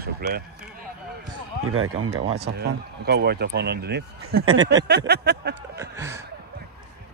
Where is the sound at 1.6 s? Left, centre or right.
Right.